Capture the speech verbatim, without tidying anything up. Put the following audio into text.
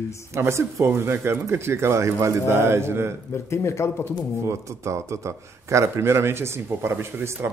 Ah, mas sempre fomos, né, cara? Nunca tinha aquela rivalidade, É, né? Tem mercado para todo mundo. Pô, total, total. Cara, primeiramente, assim, pô, parabéns por esse trabalho.